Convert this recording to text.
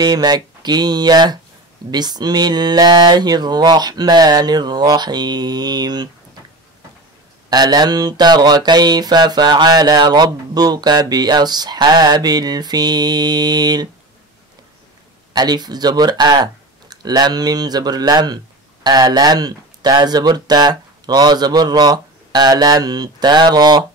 مكية. بسم الله الرحمن الرحيم. ألم تر كيف فعل ربك بأصحاب الفيل. আলিফ জবর আ, লাম মিম জবর লাম, আলাম, তা জবর তা, র জবর র, আলাম তার।